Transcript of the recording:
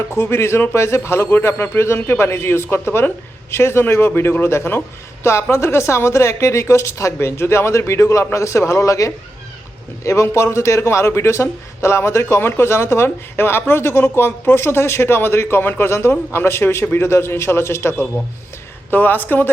খুবই রিজনেবল প্রাইসে ভালো ঘড়িটা আপনার প্রিয়জনকে বা নিজে ইউজ করতে পারেন, সেই জন্য এইভাবে ভিডিওগুলো দেখানো। তো আপনাদের কাছে আমাদের একটাই রিকোয়েস্ট থাকবে, যদি আমাদের ভিডিওগুলো আপনার কাছে ভালো লাগে এবং পরবর্তীতে এরকম আরও ভিডিও চান, তাহলে আমাদের কমেন্ট করে জানাতে পারেন এবং আপনার যদি কোনো প্রশ্ন থাকে সেটাও আমাদেরকে কমেন্ট করে জানাতে পারেন, আমরা সে বিষয়ে ভিডিও দেওয়ার ইনশাল্লাহ চেষ্টা করব। তো আজকের মতো।